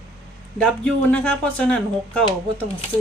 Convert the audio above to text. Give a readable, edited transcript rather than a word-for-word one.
ดับอยู่นะคะ เพราะฉะนั้น69บ่ต้องซื้อ